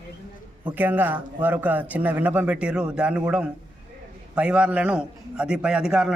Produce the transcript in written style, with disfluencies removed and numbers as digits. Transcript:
ముఖ్యంగా వారు ఒక చిన్న విన్నపం పెట్టిర్రు. దాన్ని కూడా పై వార్లను పై అధికారులను.